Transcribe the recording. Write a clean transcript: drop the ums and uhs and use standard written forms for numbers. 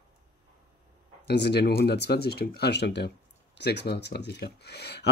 Dann sind ja nur 120, stimmt. Ah, stimmt, ja. 6 mal 20, ja.